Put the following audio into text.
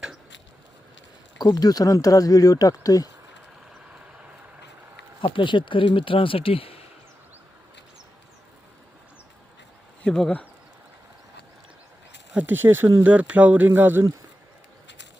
खूप दिवसानंतर आज व्हिडिओ टाकतोय आपल्या शेतकरी मित्रांसाठी. हे बघा, अतिशय सुंदर फ्लॉवरिंग अजून.